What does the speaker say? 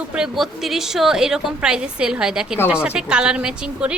উপরে 3200 এরকম প্রাইসে সেল হয়। দেখেন এটার সাথে কালার ম্যাচিং করে।